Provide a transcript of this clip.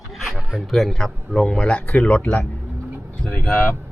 ครับเพื่อนๆครับลงมาแล้วขึ้นรถแล้ว สวัสดีครับ